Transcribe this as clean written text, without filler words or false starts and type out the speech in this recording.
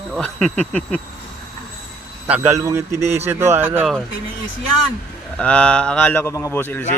Tagal mong tiniis ito, ano. Tagal kong tiniis yan. Akala ko mga boss LC.